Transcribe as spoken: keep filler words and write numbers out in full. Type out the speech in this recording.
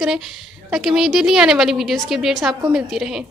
करें ताकि मेरी डेली आने वाली वीडियोस की अपडेट्स आपको मिलती रहें।